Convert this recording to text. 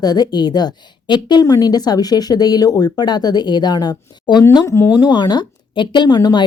ഏത്? എക്കൽ മണ്ണിന്റെ സവിശേഷതയിൽ ഉൾപ്പെടാത്തത് ഏതാണ്? 1ഉം 3ഉം ആണ് എക്കൽ മണ്ണുമായി.